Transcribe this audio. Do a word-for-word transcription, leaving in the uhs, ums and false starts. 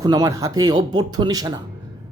এখন আমার হাতে অব্যর্থ নিশানা।